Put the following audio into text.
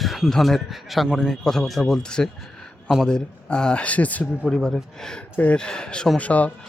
ধরনের সাংগঠনিক কথাবার্তা বলতেছে। আমাদের সিএসসিপি পরিবারের সমস্যা।